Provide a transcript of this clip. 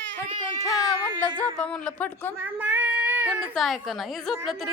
फटकून खेळा म्हणलं, झोपा म्हणलं फटकून, कोणीच ऐकना. हे झोपलं तरी.